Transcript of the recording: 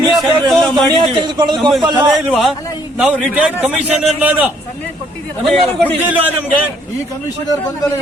ಬೇಕು, ಸಮಯ ತೆಗೆದುಕೊಳ್ಳೋದಕ್ಕೆ ಒಪ್ಪಲ್ಲ. ತಲೆ ಇಲ್ವಾ? ನಾವು ರಿಟೈರ್ಡ್ ಕಮಿಷನರ್ ನಾನು. ನಮಗೆ ಬುದ್ಧಿ ಇಲ್ವಾ ನಮ್ಗೆ? ಈ ಕಮಿಷನರ್ ಬಂದ್ಮೇಲೆ.